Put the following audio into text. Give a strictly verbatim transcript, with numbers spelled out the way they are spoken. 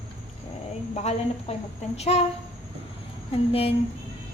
Okay, bahala na po kayo magtansya. And then,